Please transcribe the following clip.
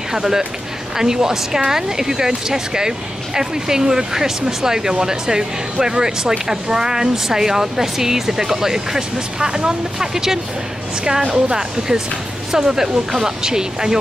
Have a look. And you want to scan, if you go into Tesco, everything with a Christmas logo on it. So whether it's like a brand, say Aunt Bessie's, if they've got like a Christmas pattern on the packaging, scan all that, because some of it will come up cheap and you'll